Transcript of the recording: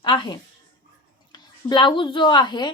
आहे. ब्लाऊज जो आहे.